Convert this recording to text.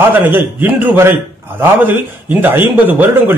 சாதனையை இன்று வரை, அதாவது இந்த 50 வருடங்கள்.